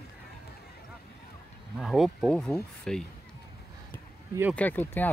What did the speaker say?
Mas o povo feio. E o que é que eu tenho a